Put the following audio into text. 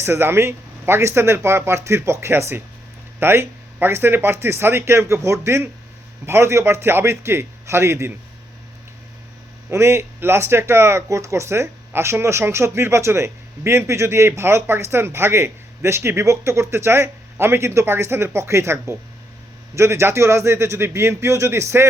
যে আমি পাকিস্তানের প্রার্থীর পক্ষে আছি, তাই পাকিস্তানের প্রার্থী সাদিক কায়েমকে ভোট দিন, ভারতীয় প্রার্থী আবিদকে হারিয়ে দিন। উনি লাস্টে একটা কোট করছে, আসন্ন সংসদ নির্বাচনে বিএনপি যদি এই ভারত পাকিস্তান ভাগে দেশকে বিভক্ত করতে চায়, আমি কিন্তু পাকিস্তানের পক্ষেই থাকব। যদি জাতীয় রাজনীতিতে যদি বিএনপিও যদি সেম।